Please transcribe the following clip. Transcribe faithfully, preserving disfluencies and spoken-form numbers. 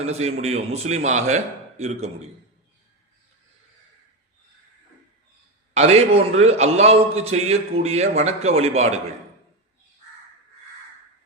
என்ன செய்ய முடியும்? முஸ்லீமாக இருக்க முடியும். அதே போன்று அல்லாஹ்வுக்கு செய்யக்கூடிய வணக்க வழிபாடுகள்.